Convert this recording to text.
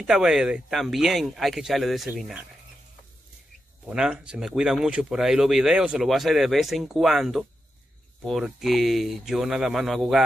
Verde también hay que echarle de ese vinagre. Pues nada, se me cuidan mucho por ahí los videos, se los voy a hacer de vez en cuando, porque yo nada más no hago.